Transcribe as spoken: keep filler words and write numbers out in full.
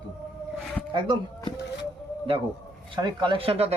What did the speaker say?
একদম দেখো শাড়ির কালেকশনটা।